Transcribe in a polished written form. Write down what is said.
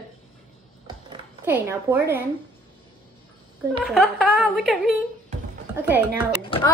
Okay, now pour it in. Good job. Look at me. Okay, now.